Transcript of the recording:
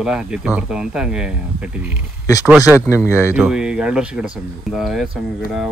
ಜೊತೆ ಬರ್ತಾವಂತ ಹಂಗೆ ಕಟ್ಟಿದೀವಿ. ಎಷ್ಟು ವರ್ಷ ಆಯ್ತು ನಿಮ್ಗೆ ಇದು? ಈಗ 2 ವರ್ಷ ಗಿಡ ಸ್ವಾಮಿ. ಒಂದು ಸ್ವಾಮಿ ಗಿಡ.